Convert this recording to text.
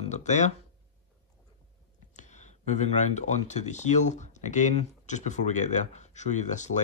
Under there. Moving round onto the heel, again, just before we get there, show you this.